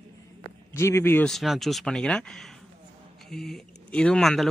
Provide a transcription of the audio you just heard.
GBP USD நான் choose பண்ணிக்கிறேன். இதுவும் அந்தளவுக்கு.